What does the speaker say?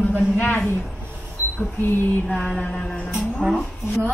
Gần ga thì cực kỳ là khó.